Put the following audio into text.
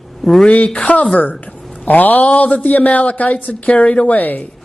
Recovered all that the Amalekites had carried away.